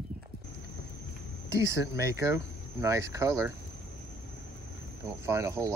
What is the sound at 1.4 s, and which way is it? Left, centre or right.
Speech, centre.